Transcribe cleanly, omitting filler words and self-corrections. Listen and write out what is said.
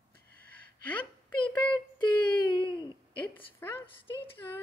Happy birthday! It's Frosty time.